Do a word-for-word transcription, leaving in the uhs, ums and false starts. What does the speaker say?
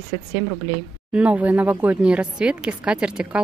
семь рублей. Новые новогодние расцветки скатерти.